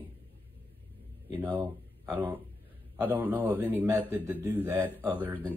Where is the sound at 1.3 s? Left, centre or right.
Centre.